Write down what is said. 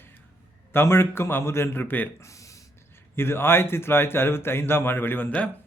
தமிழுக்கும் அமுதென்று பேர். இது 1965ஆம் ஆண்டு வெளிவந்த.